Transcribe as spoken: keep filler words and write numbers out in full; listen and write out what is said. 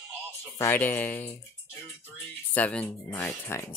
Friday, seven my time.